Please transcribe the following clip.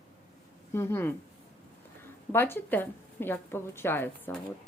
Угу. Бачите, як виходить? От.